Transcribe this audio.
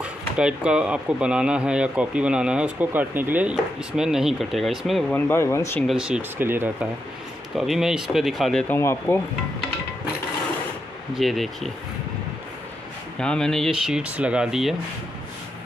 Type का आपको बनाना है या कॉपी बनाना है उसको काटने के लिए इसमें नहीं कटेगा। इसमें 1 by 1 single sheets के लिए रहता है। तो अभी मैं इस पर दिखा देता हूँ आपको। ये देखिए, यहाँ मैंने ये शीट्स लगा दी है।